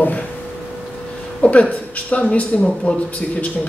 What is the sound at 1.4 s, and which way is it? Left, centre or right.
Speech, left.